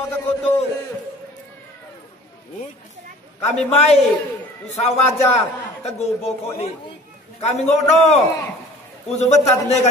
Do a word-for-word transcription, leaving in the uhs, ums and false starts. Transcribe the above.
Kutu. Kami mai usaha wajah teguh bokoli. Kami ngodo uzu betat nega.